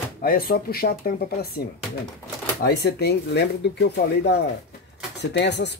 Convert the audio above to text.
Aí é só puxar a tampa para cima, tá vendo? Aí você tem, lembra do que eu falei da... Você tem essas